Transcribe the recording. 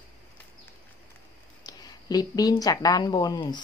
ริบบิ้นจากด้านบน